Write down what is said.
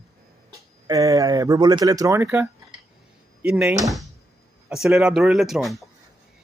borboleta eletrônica e nem acelerador eletrônico.